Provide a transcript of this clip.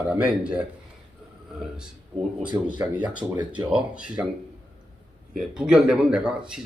바람에 이제 오세훈 시장이 약속을 했죠. 시장 부결되면 내가.